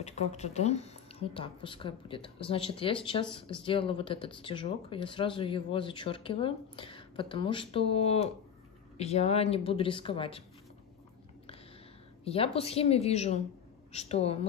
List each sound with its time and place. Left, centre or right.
0.0 s speech: centre
12.3 s speech: centre